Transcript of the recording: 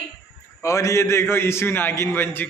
और ये देखो ईशु नागिन बन चुकी।